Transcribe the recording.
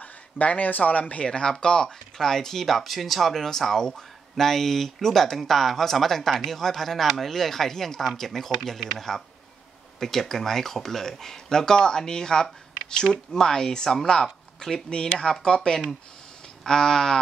Black Dinosaur Rampage นะครับ ก็ใครที่แบบชื่นชอบไดโนเสาร์ในรูปแบบต่างๆ ความสามารถต่างๆ ที่ค่อยพัฒนามาเรื่อยๆ ใครที่ยังตามเก็บไม่ครบอย่าลืมนะครับ ไปเก็บกันมาให้ครบเลย แล้วก็อันนี้ครับชุดใหม่สำหรับคลิปนี้นะครับ ก็เป็น